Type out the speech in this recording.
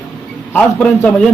आजपर्यंतचा म्हणजे.